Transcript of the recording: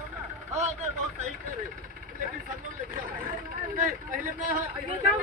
हाँ, नहीं, बहुत सही कह रहे, लेकिन सब लोग लेके जाओ। नहीं, पहले ना।